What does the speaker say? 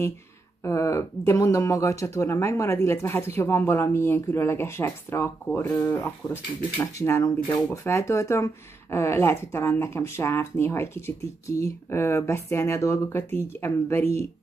De mondom, maga a csatorna megmarad, illetve hát, hogyha van valami ilyen különleges extra, akkor azt úgy is megcsinálom, videóba feltöltöm. Lehet, hogy talán nekem se árt néha egy kicsit így kibeszélni a dolgokat így emberi.